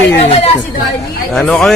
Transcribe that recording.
Ano kami?